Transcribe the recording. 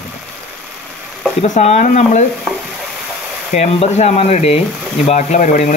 ഇപ്പോൾ സാധനം നമ്മൾ 80% റെഡിയായി. ഇനി ബാക്കിയുള്ള പരിപാടിയും കൂടി.